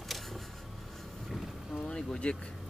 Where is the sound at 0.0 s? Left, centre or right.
Centre.